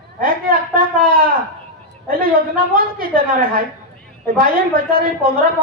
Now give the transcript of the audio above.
हे की आता का એટલે યોजना बंद की देणार आहे बाईन बेचारी 15.